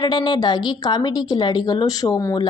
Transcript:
ಎರಡನೇದಾಗಿ ಕಾಮಿಡಿ ಕಿಲಾಡಿಗಳು ಶೋ ಮೂಲಕ.